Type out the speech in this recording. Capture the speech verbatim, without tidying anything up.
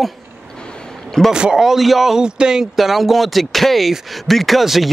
But for all of y'all who think that I'm going to cave because of